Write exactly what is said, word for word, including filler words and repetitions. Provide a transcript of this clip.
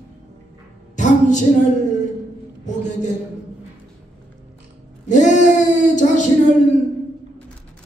당신을 보게 된 내 자신을.